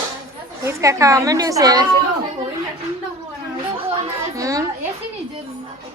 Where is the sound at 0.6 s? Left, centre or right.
Centre.